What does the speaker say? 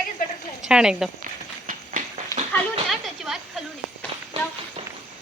छान एकदम. खालून आहे, त्याची वाट खालून आहे. लाव.